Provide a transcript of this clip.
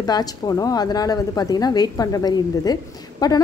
Batch போனோம். அதனால் வந்து பார்த்திங்கன்னா வெயிட் பண்ணுற மாதிரி இருந்தது. பட் ஆனால்